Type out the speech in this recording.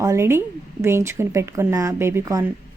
Already వేయించుకుని పెట్టుకున్న baby corn.